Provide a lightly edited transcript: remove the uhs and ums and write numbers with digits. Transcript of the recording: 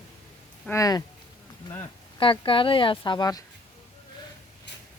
হ্যাঁ। না। কাকারে আর সাবার।